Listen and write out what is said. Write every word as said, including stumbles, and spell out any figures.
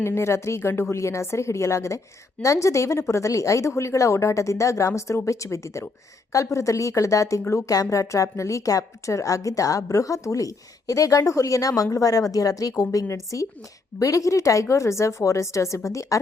ನಿನ್ನೆ ರಾತ್ರಿ ಗಂಡು ಹುಲಿಯನ್ನು ಸೆರೆ ಹಿಡಿಯಲಾಗಿದೆ. ನಂಜದೇವನಪುರದಲ್ಲಿ ಐದು ಹುಲಿಗಳ ಓಡಾಟದಿಂದ ಗ್ರಾಮಸ್ಥರು ಬೆಚ್ಚಿ ಬಿದ್ದಿದ್ದರು. ಕಲ್ಪುರದಲ್ಲಿ ಕಳೆದ ತಿಂಗಳು ಕ್ಯಾಮೆರಾ ಟ್ರ್ಯಾಪ್ನಲ್ಲಿ ಕ್ಯಾಪ್ಚರ್ ಆಗಿದ್ದ ಬೃಹತ್ ಹುಲಿ ಇದೇ ಗಂಡು ಹುಲಿಯನ್ನ ಮಂಗಳವಾರ ಮಧ್ಯರಾತ್ರಿ ಕೂಂಬಿಂಗ್ ನಡೆಸಿ ಬಿಳಿಗಿರಿ tiger reserve forest ಸಿಬ್ಬಂದಿ.